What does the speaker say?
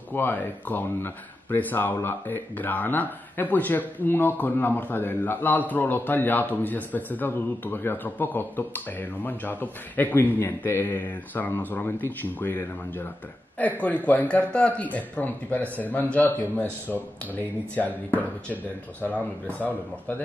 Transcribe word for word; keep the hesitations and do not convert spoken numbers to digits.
Qua è con bresaola e grana e poi c'è uno con la mortadella. L'altro l'ho tagliato, mi si è spezzettato tutto perché era troppo cotto e l'ho mangiato, e quindi niente, eh, saranno solamente in cinque, Irene mangerà tre. Eccoli qua incartati e pronti per essere mangiati. Ho messo le iniziali di quello che c'è dentro: salame, bresaola e mortadella.